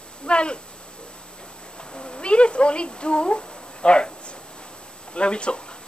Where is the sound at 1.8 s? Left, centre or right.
Left.